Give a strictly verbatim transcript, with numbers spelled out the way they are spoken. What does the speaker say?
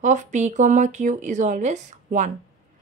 Of p comma q is always one.